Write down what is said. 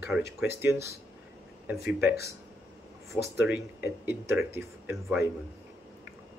Encourage questions and feedbacks, fostering an interactive environment.